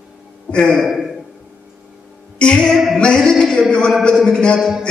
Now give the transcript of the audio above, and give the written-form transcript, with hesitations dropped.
ይሄ መልሕቅ የሚሆንበት ምክንያት።